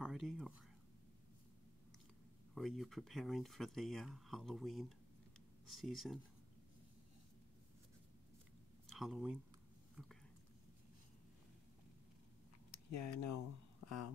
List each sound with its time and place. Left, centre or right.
0.0 s speech: centre
2.5 s speech: centre
8.8 s speech: centre
12.7 s speech: left